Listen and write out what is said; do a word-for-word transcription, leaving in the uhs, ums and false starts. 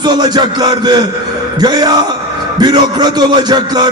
Olacaklardı. Göya bürokrat olacaklar.